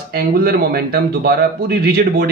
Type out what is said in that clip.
Angular momentum दोबारा पूरी rigid body.